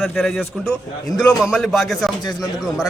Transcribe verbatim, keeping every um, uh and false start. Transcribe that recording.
తెలియజేసుకుంటూ, ఇందులో మమ్మల్ని భాగస్వామ్యం చేసినందుకు మరొక.